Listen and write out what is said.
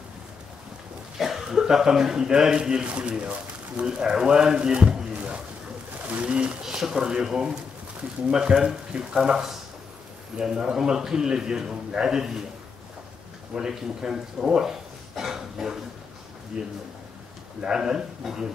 والطاقم الإداري ديال الكلية والأعوان ديال الكلية اللي الشكر لهم كيف ما كان كيبقى نقص، لأن رغم القلة ديالهم العددية ولكن كانت روح ديال العمل وديال.